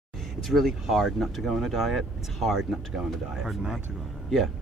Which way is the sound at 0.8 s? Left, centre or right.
Centre.